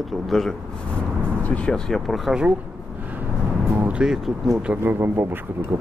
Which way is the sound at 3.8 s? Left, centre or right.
Centre.